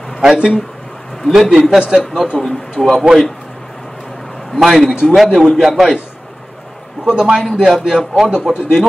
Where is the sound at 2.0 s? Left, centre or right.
Centre.